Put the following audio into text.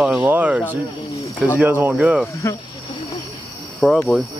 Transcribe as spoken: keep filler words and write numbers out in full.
Large, because you guys won't go. Probably.